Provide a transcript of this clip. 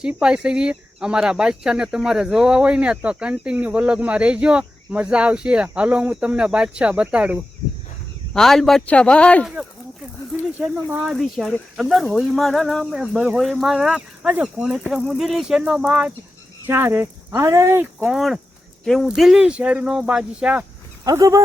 સિપાઈ સેવી. અમારા બાદશાહને તમારે જોવા હોય ને તો કન્ટિન્યુ વ્લોગમાં રહેજો, મજા આવશે. હાલો, હું તમને બાદશાહ બતાડું. હાલ બાદશાહ ભાઈ. દિલ્હી શહેરનો બાદશાહ રે, અકબર હોય મારા નામ, અકબર હોય મારા નામ. આજે કોણ કે હું દિલ્હી શહેરનો બાદશાહ રે? અરે કોણ કે હું દિલ્હી શહેરનો બાદશાહ અકબર.